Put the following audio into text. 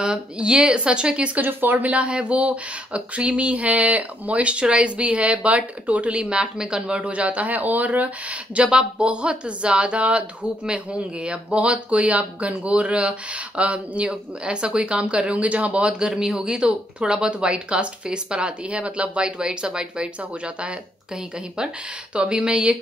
ये सच है कि इसका जो फॉर्मूला है वो क्रीमी है, मॉइस्चराइज भी है, but totally mat में कन्वर्ट हो जाता है। और जब आप बहुत ज़्यादा धूप में होंगे या बहुत कोई आप घनघोर ऐसा कोई काम कर रहे होंगे जहां बहुत गर्मी होगी, तो थोड़ा बहुत white cast face पर आती है, मतलब वाइट वाइट सा हो जाता है कहीं कहीं पर। तो अभी मैं ये